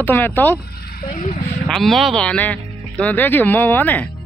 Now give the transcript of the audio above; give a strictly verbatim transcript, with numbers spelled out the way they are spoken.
तुम्हें तो हम मोह बहाने, तुम्हें देखिए मोह बहाने।